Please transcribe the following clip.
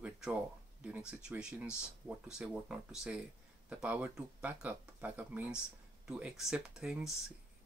Withdraw during situations, what to say, what not to say. The power to pack up. Pack up means to accept things.